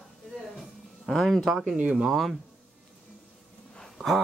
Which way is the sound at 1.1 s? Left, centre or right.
Centre.